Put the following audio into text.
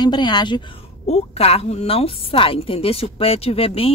Embreagem, o carro não sai, entendeu? Se o pé estiver bem